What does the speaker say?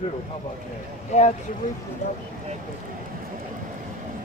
How about that? Yeah, it's a reproduction.